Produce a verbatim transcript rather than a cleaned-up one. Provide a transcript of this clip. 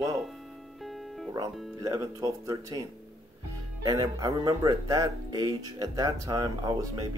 twelve, around eleven, twelve, thirteen. And I remember at that age, at that time, I was maybe